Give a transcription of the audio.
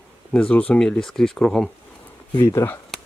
Незрозумілі скрізь кругом відра.